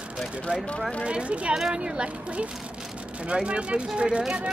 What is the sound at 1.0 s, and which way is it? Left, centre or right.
Speech, right.